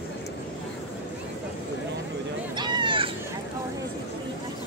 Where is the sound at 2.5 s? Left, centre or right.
Centre.